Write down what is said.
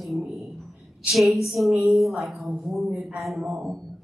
Me, chasing me like a wounded animal.